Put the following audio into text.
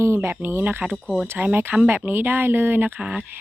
แบบนี้นะคะ ทุกคนใช้ไม้ค้ำแบบนี้ได้เลยนะคะ